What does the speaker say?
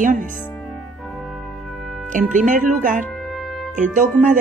En primer lugar, el dogma de